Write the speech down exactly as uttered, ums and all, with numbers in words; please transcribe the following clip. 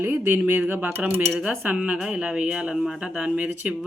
దీని మీదుగా బకరం మీదుగా సన్నగా ఇలా వేయాలన్నమాట. దాని మీద చివరి.